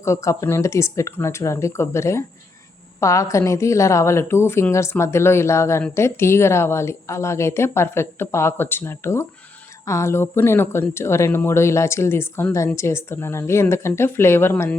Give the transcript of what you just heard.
ఒక కప్పు నిండా తీసి పెట్టుకున్నా చూడండి కొబ్బరి. పాక్ అనేది ఇలా రావాలి, 2 ఫింగర్స్ మధ్యలో ఇలాగంటే తీగ రావాలి, అలాగైతే పర్ఫెక్ట్ పాక్ వచ్చినట్టు. ఆ లోపు నేను కొంచెం 2-3 ఇలాచీలు తీసుకొని దంచేస్తున్నానండి, ఎందుకంటే ఫ్లేవర్.